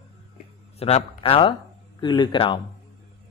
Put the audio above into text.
សម្រាប់ L គឺលើក្រោម។